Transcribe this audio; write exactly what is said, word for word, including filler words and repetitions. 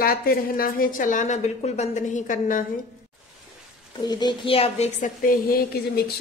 चलाते रहना है, चलाना बिल्कुल बंद नहीं करना है। तो ये देखिए, आप देख सकते हैं कि जो मिक्सचर।